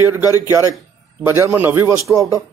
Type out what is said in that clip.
બેરોજગારી ક્યારેક બજારમાં નવી વસ્તુ આવતા.